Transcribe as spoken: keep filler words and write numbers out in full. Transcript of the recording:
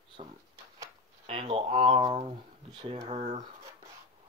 Some angle iron, you see here.